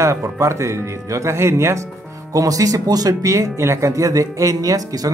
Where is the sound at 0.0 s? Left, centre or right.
Right.